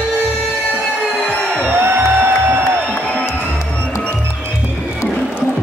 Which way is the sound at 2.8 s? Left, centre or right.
Left.